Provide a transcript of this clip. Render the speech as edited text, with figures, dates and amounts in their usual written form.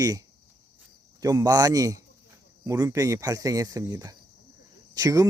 좀 많이 무름병이 발생했습니다. 지금.